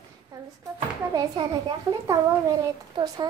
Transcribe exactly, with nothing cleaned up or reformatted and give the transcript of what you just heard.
Lalu scroll sampai ada klik tombol merah itu tulisan.